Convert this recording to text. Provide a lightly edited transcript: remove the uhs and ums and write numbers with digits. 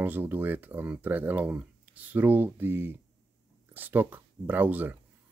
Also do it on TreadAlone through the stock browser.